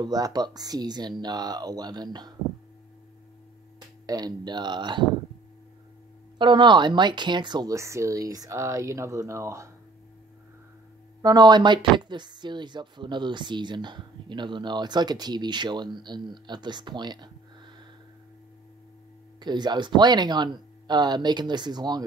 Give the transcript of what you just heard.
Wrap up season 11. And, I don't know, I might cancel this series. You never know. I don't know, I might pick this series up for another season. You never know. It's like a TV show at this point. Because I was planning on making this as long